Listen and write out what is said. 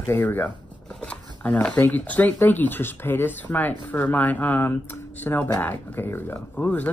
Okay, here we go. I know. Thank you, Trisha Paytas, for my Chanel bag. Okay, here we go. Ooh,